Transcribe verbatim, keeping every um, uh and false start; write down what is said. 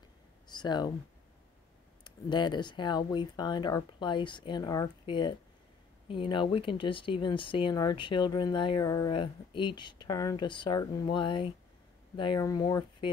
So that is how we find our place and our fit. You know, we can just even see in our children, they are uh, each turned a certain way. They are more fit.